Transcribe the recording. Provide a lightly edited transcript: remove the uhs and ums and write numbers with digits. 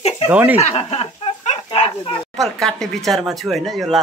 धोनी। कपाल काट्ने विचारमा छु होइन यो।